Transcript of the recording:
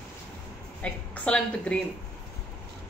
Excellent green.